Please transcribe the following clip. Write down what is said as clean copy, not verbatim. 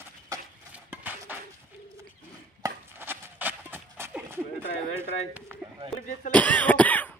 Well try, well try.